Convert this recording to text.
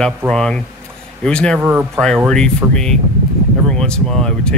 Up wrong. It was never a priority for me. Every once in a while I would take